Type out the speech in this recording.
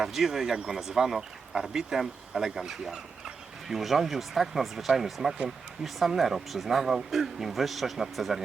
Prawdziwy, jak go nazywano, arbitrem elegantiarum. I urządził z tak nadzwyczajnym smakiem, iż sam Nero przyznawał im wyższość nad.